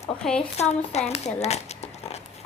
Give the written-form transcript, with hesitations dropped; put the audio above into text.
โอเค ซ่อมแซมเสร็จแล้ว